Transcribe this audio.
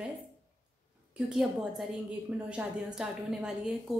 क्योंकि अब बहुत सारी एंगेजमेंट और शादियाँ स्टार्ट होने वाली है।